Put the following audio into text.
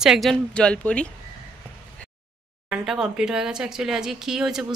একজন জলপরি। স্নানটা কমপ্লিট হয়ে গেছে। অ্যাকচুয়ালি আজকে কী হয়েছে।